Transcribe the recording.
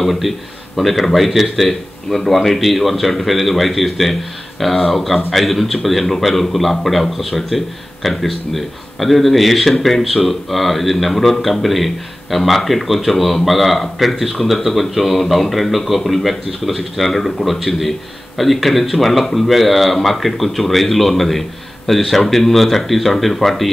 కాబట్టి మనం ఇక్కడ బై చేస్తే 180, 175 దగ్గర బై చేస్తే ఒక 5 నుంచి 15 రూపాయల వరకు లాభపడే అవకాశం అయితే కనిపిస్తుంది. అదేవిధంగా ఏషియన్ పెయింట్స్, ఇది number 1 company. Market కొంచెం బాగా అప్ ట్రెండ్ తీసుకున్న తర్వాత కొంచెం డౌన్ ట్రెండ్లో పుల్ బ్యాక్ తీసుకున్న 1600 కూడా వచ్చింది. అది ఇక్కడ నుంచి మళ్ళీ pull back market కొంచెం రైజ్లో ఉన్నది. అది 1730, 1740.